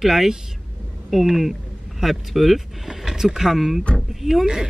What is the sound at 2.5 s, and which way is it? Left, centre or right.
Speech, centre.